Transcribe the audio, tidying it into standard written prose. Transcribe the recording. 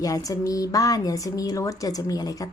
อยากจะมีบ้าน อยากจะมีรถ อยากจะมีอะไรก็